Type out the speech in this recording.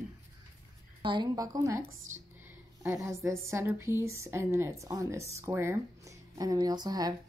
Sliding buckle next. It has this centerpiece and then it's on this square. And then we also have